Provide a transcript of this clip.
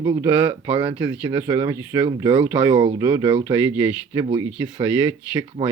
Burada parantez içinde söylemek istiyorum. 4 ay oldu. 4 ayı geçti. Bu iki sayı çıkmaya.